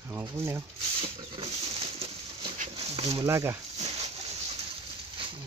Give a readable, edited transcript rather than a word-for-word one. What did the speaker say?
Oh, niyo. Dumalaga.